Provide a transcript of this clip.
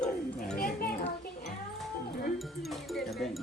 แบ่งเอาจริงเอา จะแบ่ง